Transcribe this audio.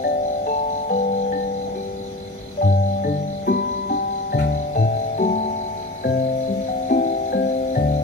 (no speech)